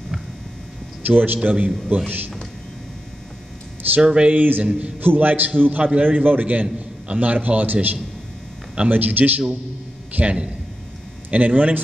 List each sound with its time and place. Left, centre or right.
1.0 s a man's voice: right
4.0 s speech: right
4.3 s a man's voice: right